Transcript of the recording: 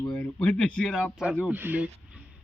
बर पद्धतशीर आप्पा झोपलं.